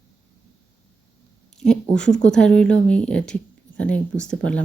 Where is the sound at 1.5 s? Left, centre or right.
Centre.